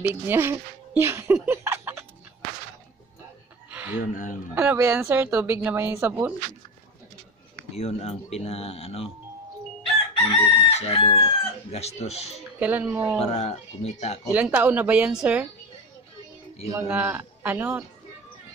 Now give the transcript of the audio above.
Tubig niya. Yan. Yun ang Ano ba yan, sir? Tubig na may sabon? Yun ang ano, hindi masyado gastos Kailan mo, para kumita ako. Ilang taon na ba yan, sir? Yun. Mga, ano,